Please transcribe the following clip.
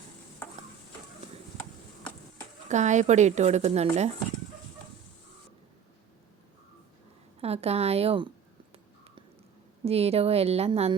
കായപ്പൊടി ഇട്ട് കൊടുക്കുന്നുണ്ട്. ആ കായവും ജീരകവും എല്ലാം.